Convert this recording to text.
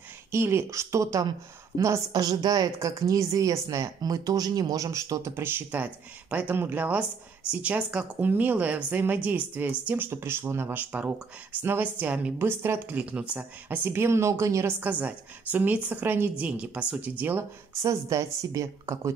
Или что там нас ожидает как неизвестное, мы тоже не можем что-то просчитать. Поэтому для вас сейчас как умелое взаимодействие с тем, что пришло на ваш порог, с новостями, быстро откликнуться, о себе много не рассказать, суметь сохранить деньги, по сути дела, создать себе какой-то